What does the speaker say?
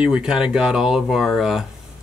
We kind of got all of our